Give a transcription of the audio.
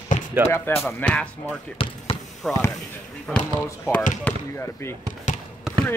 You have to have a mass market product for the most part. You got to be pretty.